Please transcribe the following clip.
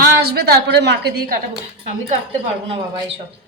মা আসবে, তারপরে মাকে দিয়ে কাটাবো, আমি কাটতে পারবো না বাবা এইসব।